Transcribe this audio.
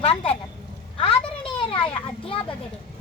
വന്ദനം. ആദരണീയരായ അധ്യാപകരെ,